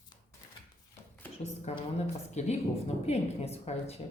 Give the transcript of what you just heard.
Szóstka monet, a z kielichów. No pięknie, słuchajcie.